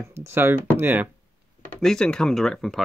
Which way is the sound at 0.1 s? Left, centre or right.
Centre.